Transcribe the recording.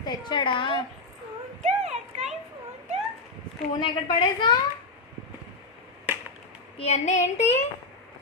తెచ్చాడా? Spoon ఎక్కడ పడేసా? ఇవన్నీ ఏంటి?